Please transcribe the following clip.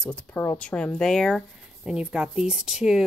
with pearl trim there. Then you've got these two.